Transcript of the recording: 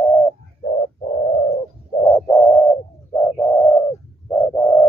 (no speech)